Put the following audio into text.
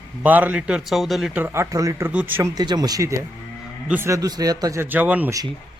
12 litre, 14 litre, 18 litre दूध क्षमतेच्या म्हशी त्या. दुसऱ्या दुसऱ्या येताच्या जवान म्हशी.